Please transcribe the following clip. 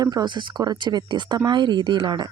Process കുറച്ച് വ്യത്യസ്തമായ രീതിയിലാണ്.